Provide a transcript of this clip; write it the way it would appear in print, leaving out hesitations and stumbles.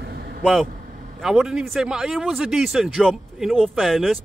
Well, I wouldn't even say it was a decent jump in all fairness.